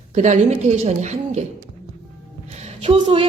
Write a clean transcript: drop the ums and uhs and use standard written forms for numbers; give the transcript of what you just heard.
그 다음 limitation이 한계. 효소의